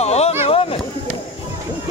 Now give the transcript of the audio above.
Onge, onge.